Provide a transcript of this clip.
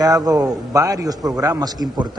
Varios programas importantes.